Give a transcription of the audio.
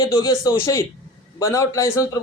दोघे संशयित बनावट लायसन्स.